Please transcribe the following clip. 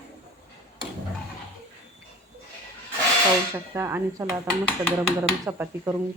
पाहू शकता. आणि चला आता मस्त गरम गरम चपाती करून.